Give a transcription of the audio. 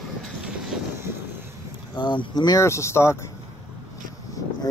The mirrors are stock.